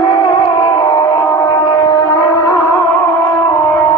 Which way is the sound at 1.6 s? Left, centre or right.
Left.